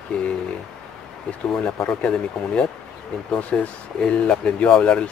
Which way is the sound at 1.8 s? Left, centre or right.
Centre.